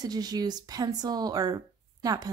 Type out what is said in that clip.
To just use pencil or not pencil.